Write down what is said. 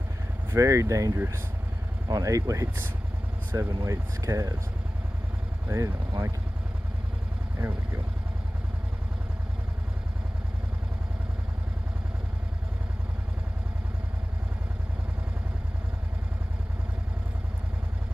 Very dangerous on 8 weights, 7 weights calves. They don't like it. There we go.